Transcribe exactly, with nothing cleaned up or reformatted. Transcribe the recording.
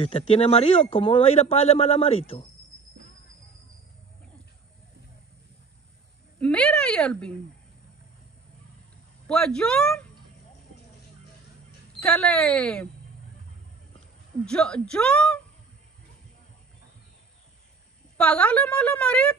Usted tiene marido, ¿cómo va a ir a pagarle mal a Marito? Mira, Elvin, pues yo, que le, yo, yo, pagarle mal a Marito.